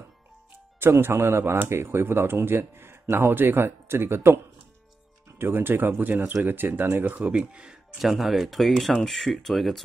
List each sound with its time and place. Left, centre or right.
0.7 s speech: right
5.4 s speech: right
7.2 s speech: centre
8.0 s speech: centre